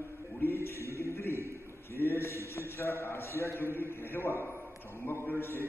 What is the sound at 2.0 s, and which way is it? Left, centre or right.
A man's voice, left.